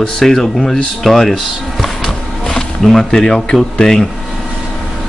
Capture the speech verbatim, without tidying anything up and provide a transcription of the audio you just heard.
Vocês algumas histórias do material que eu tenho.